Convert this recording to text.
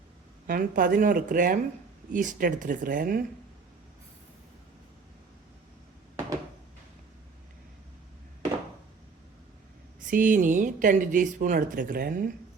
நான் 11 gram east எடுத்திருக்கிறேன். சீனி 2 டீஸ்பூன் எடுத்திருக்கிறேன்.